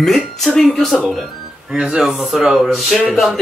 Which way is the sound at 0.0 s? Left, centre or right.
Centre.